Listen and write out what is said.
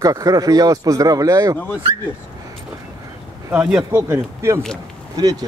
Как хорошо, я вас поздравляю. Новосибирск. А, нет, Кокарев, Пенза. Третье.